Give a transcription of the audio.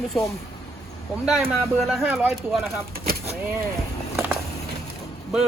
ผู้ชม ผมได้มาเบอร์ละ500ตัวนะครับนี่ เบอ